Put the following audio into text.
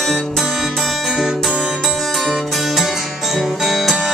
(no speech)